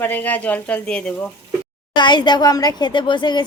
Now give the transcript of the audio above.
গায়ে জল টল দিয়ে দেবো। গাইস দেখো আমরা খেতে বসে গেছি।